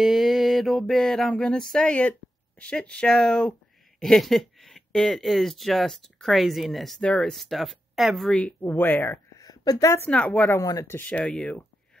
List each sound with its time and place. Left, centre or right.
0.0 s a sound: centre
1.8 s speech: left
4.0 s a sound: centre
5.0 s speech: centre
8.6 s speech: left
9.3 s a sound: left
10.0 s speech: left
10.5 s speech: left
11.1 s speech: left